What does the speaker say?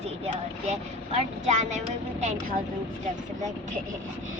सीढ़ियाँ होती है और जाने में भी 10,000 स्टेप्स लगते हैं।